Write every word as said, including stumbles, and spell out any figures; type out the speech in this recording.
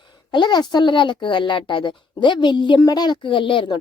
നല്ല രസമുള്ളൊരു അലക്ക് കല്ലാട്ടോ ഇത്. ഇത് വല്യമ്മയുടെ അലക്ക് കല്ലായിരുന്നു.